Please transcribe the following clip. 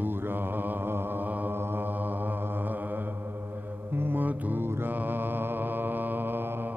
Madhura.